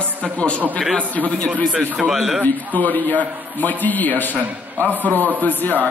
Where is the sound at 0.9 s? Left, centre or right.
Left.